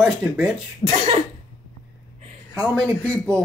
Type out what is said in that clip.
Question, bitch. How many people